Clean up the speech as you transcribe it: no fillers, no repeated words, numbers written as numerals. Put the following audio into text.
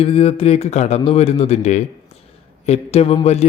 ജീവിതത്തിലേക്ക് കടന്നു വരുന്നതിന്റെ ഏറ്റവും വലിയ